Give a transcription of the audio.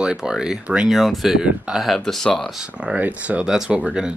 party. Bring your own food. I have the sauce. All right, so that's what we're gonna